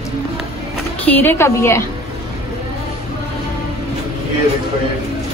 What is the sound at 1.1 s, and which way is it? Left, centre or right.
Speech, centre.